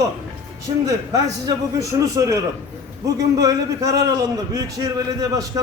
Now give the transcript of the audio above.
Şimdi ben size bugün şunu soruyorum. Bugün böyle bir karar alındı. Büyükşehir Belediye Başkanı.